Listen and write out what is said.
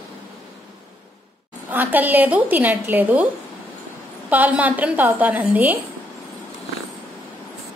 ఆకలి లేదు, తినట్లేదు, పాలు మాత్రం తాగుతానంది.